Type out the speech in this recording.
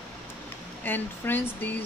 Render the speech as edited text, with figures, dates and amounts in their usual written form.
And friends, these